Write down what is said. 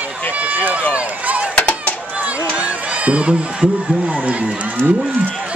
Kick the field goal. That'll bring it third down and 1.